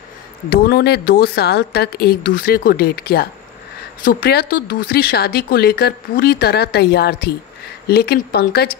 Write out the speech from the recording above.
दोनों ने 2 साल तक एक दूसरे को डेट किया। सुप्रिया तो दूसरी शादी को लेकर पूरी तरह तैयार थी, लेकिन पंकज।